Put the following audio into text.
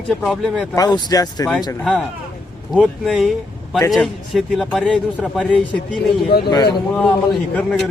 Problem येतात. पाऊस जास्त आहे तुमच्याकडे. हा, होत नाही. पर्यायी शेतीला पर्याय, दुसरा पर्यायी शेती नाही आहे. त्याच्यामुळं आम्हाला हे करणं.